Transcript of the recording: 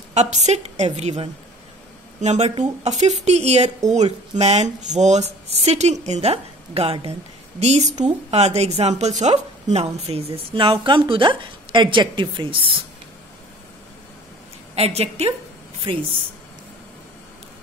Upset everyone. Number 2, a 50-year-old man was sitting in the garden. These two are the examples of noun phrases. Now come to the adjective phrase. Adjective phrase.